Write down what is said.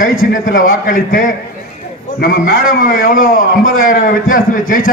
கை சின்னத்துல வாக்களித்து நம்ம மேடம் எவ்வளவு 50,000 வித்தியாசத்துல ஜெயிச்ச.